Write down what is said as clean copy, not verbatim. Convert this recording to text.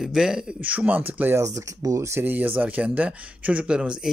Ve şu mantıkla yazdık bu seriyi yazarken de çocuklarımız.